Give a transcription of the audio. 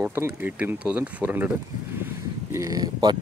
Total 18,400.